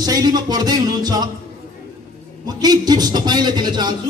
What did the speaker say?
शैलीमा पढ्दै हुनुहुन्छ, म केही टिप्स तपाईँलाई दिन चाहन्छु।